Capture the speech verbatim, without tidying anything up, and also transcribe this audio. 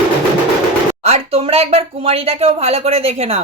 আর তোমরা একবার কুমারীটাকেও ভালো করে দেখে নাও।